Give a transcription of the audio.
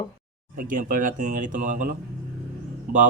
Lagyan pala natin nga dito mga angkol, no?